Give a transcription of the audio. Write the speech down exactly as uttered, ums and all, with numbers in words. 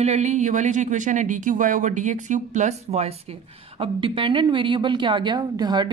Similarly ये वाली जो इक्वेशन है d cube y over d x cube plus y square. अब डिपेंडेंट वेरिएबल क्या आ गया, हर।